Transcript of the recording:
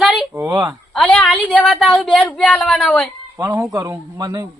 ખરી? ઓવા. અલે આલી દેવાતા હોય, 2 રૂપિયા આલવાના હોય. પણ શું કરું, મને.